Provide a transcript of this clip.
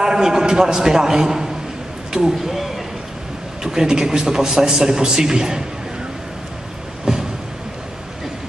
E continuare a sperare. Tu credi che questo possa essere possibile?